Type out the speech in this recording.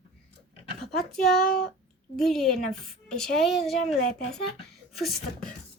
Papatya, gül yerine şey yazacağım, LPS fıstık.